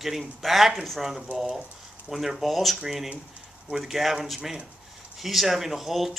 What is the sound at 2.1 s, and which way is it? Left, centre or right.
Speech, centre.